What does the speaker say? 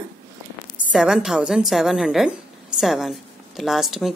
7707। तो लास्ट में।